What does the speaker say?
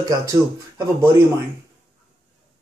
Out too. I have a buddy of mine.